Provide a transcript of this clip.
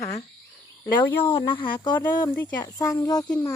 แล้วยอดนะคะก็เริ่มที่จะสร้างยอดขึ้นมา